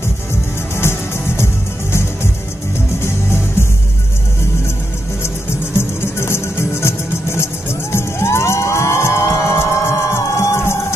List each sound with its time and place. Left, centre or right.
0.7 s music: left
5.8 s music: left